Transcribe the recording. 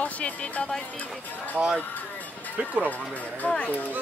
教えていただいていいですか？はい。ペコラはね、